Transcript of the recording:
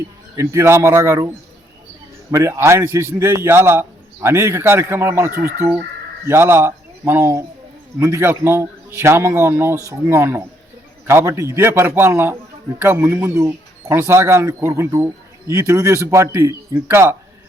NT Ramarao గారు మరి ఆయన చేసిందే ఇవాళ అనేక కార్యక్రమాలు మనం చూస్తూ ఇవాళ మనం ముందుకెళ్తున్నాం, క్షేమంగా ఉన్నాం, సుఖంగా ఉన్నాం. కాబట్టి ఇదే పరిపాలన ఇంకా ముందు ముందు కొనసాగాలని కోరుకుంటూ ఈ తెలుగుదేశం పార్టీ ఇంకా.